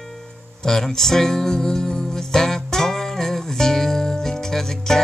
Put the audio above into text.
But I'm through with that point of view because I